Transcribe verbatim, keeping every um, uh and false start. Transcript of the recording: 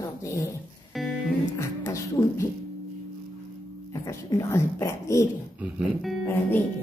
De Ascasubi, Ascasubi, no, de Pradera, Uh-huh. Pradera.